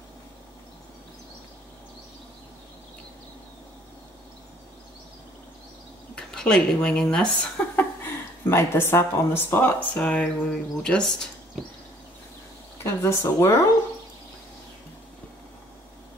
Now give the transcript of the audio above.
Completely winging this. Made this up on the spot, so we will just give this a whirl.